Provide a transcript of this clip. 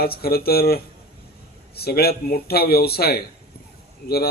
आज खरं तर सगळ्यात मोठा व्यवसाय जर.